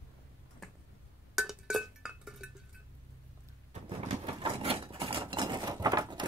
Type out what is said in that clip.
(no speech)